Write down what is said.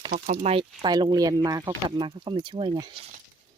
เขาไม่ไปโรงเรียนมาเขากลับมาเขาก็มาช่วยไง